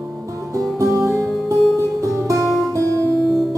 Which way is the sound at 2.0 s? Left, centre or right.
Right.